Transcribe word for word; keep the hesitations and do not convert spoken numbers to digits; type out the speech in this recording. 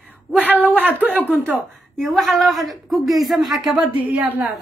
Wax alla waxaad ku xukunto iyo wax alla waxaad ku geysa maxakabadii iyaad leedahay.